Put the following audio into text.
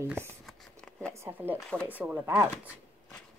Let's have a look what it's all about.